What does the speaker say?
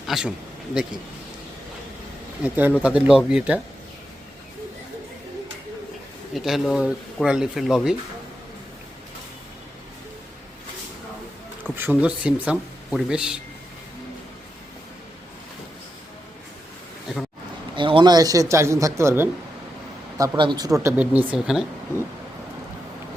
আসুন দেখি। এটা হলো তাদের লবি, এটা এটা হলো কোরাল রিফের লবি। খুব সুন্দর সিমসাম পরিবেশ। এখন অনায়াসে চারজন থাকতে পারবেন। তারপরে আমি ছোটো একটা বেড নিয়েছি ওখানে।